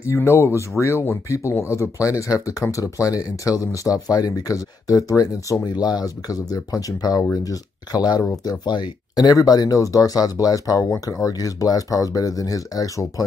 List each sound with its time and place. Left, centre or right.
0.0 s speech: left